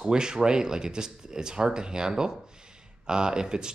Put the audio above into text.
Squish right, like it's hard to handle. If it's